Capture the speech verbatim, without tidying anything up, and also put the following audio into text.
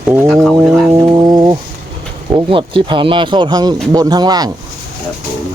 โอ้ โอ้งวดที่ผ่านมาเข้าทั้งบนทั้งล่าง ครับผม